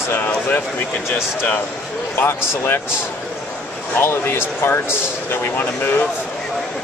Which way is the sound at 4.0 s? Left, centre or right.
Left.